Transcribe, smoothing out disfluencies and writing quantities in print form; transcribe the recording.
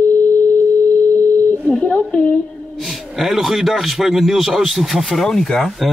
Een hele goede dag, ik spreek met Niels Oosthoek van Veronica.